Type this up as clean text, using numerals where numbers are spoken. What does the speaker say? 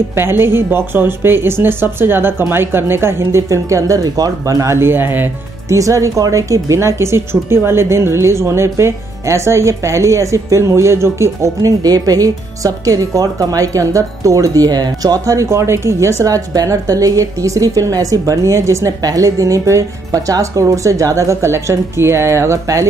पहले ही box office पे इसने सबसे ज़्यादा कमाई करने का हिंदी फिल्म के अंदर रिकॉर्ड बना लिया है। तीसरा रिकॉर्ड है कि बिना किसी छुट्टी वाले दिन रिलीज होने पे ऐसा ये पहली ऐसी फिल्म हुई है जो कि ओपनिंग डे पे ही सबके रिकॉर्ड कमाई के अंदर तोड़ दी है। चौथा रिकॉर्ड है कि यश राज बैनर तले ये तीसरी फिल्म ऐसी बनी है जिसने पहले दिन ही पे 50 करोड़ से ज़्यादा का कलेक्शन किया है। अगर पहली